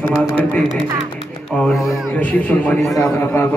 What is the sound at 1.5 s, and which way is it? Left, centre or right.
A man's voice, left.